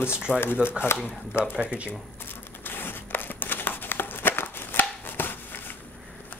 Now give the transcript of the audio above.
Let's try without cutting the packaging.